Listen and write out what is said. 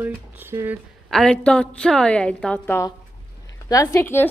Ale to čo je toto? Zaseknem.